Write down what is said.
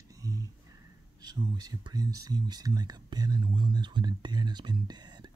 So we see a prison scene, we see like a bed in the wilderness where the deer has been dead.